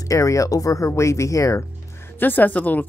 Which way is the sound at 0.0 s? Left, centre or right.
Left.